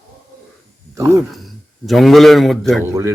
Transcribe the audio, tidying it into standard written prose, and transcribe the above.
পুরো জঙ্গলের মধ্যে। জঙ্গলের।